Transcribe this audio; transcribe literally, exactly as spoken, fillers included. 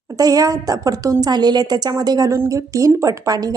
आता ह्या परतून झालेल्या त्याच्यामध्ये घालून घेऊ तीन पट पाणी.